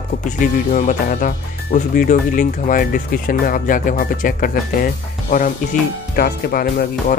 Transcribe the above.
आपको पिछली वीडियो में बताया था। उस वीडियो की लिंक हमारे डिस्क्रिप्शन में, आप जाके वहाँ पे चेक कर सकते हैं। और हम इसी टास्क के बारे में अभी और।